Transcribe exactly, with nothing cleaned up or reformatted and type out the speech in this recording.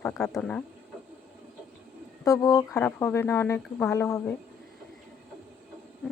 পাকা তো না, তবুও খারাপ হবে না, অনেক ভালো হবে।